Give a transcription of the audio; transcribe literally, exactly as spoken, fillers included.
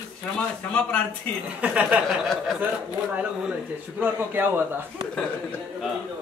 क्षमा क्षमा प्रार्थी है। सर, वो डायलॉग बहुत अच्छे है। शुक्रवार को क्या हुआ था?